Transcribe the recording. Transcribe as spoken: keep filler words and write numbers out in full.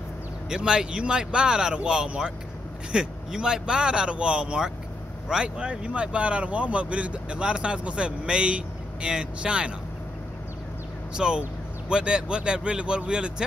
It might, you might buy it out of Walmart. You might buy it out of Walmart, right? Right? You might buy it out of Walmart, but it's, a lot of times it's gonna say made in China. So what that, what that really, what really tells